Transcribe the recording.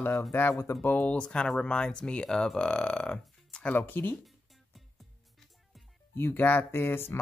Love that with the bowls. Kind of reminds me of Hello Kitty. You got this.